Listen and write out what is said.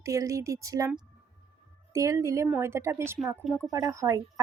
তেল দিয়ে দিচ্ছিলাম। তেল দিলে ময়দাটা বেশ মাখো মাখো পাড়া হয়।